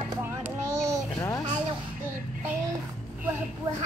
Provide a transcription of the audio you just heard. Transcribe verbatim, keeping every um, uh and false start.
Poni. Terus? Hello Kitty, buah-buahan.